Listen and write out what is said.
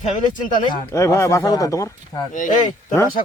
ফ্যামিলির চিন্তা নেই। এই ভাই, বাসা কোথায় তোমার? এই তোর বাসা।